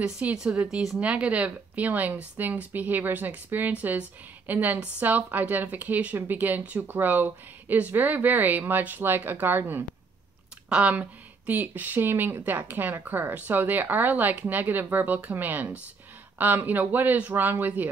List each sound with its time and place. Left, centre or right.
0.0 s speech: centre
10.7 s speech: centre